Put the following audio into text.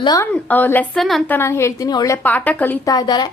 Learn lesson ಅಂತ ನಾನು ಹೇಳ್ತೀನಿ. ಒಳ್ಳೆ ಪಾಠ ಕಲಿತಾ ಇದ್ದಾರೆ.